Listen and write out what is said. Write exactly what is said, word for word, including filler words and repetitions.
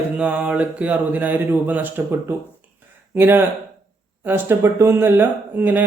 ആൾക്ക് അറുപതിനായിരം രൂപ നഷ്ടപ്പെട്ടു. ഇങ്ങനെ നഷ്ടപ്പെട്ടു എന്നല്ല, ഇങ്ങനെ.